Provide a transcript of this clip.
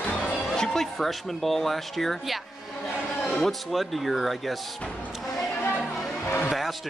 Did you play freshman ball last year? Yeah. What's led to your, I guess, vast